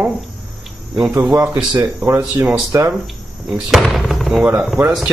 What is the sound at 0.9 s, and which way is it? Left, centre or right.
Speech, centre.